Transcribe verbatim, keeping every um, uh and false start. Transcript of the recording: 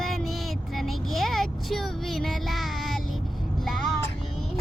ನೇತ್ರನಿಗೆ ಅಚ್ಚುವಿನ ಲಾಲಿ ಲಾಲಿ.